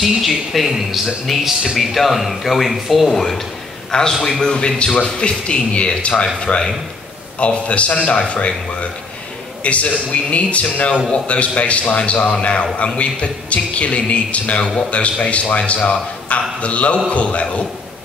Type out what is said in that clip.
Strategic things that needs to be done going forward as we move into a 15-year time frame of the Sendai framework is that we need to know what those baselines are now, and we particularly need to know what those baselines are at the local level.